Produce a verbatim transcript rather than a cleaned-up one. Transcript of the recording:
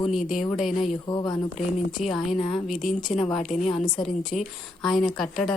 నీ దేవుడైన యెహోవాను ప్రేమించి, ఆయన విధించిన వాటిని అనుసరించి, ఆయన కట్టడలను.